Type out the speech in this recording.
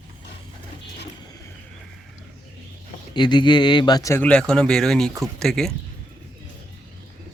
এদিকে এই বাচ্চাগুলো এখনও বেরোয়নি খুব থেকে।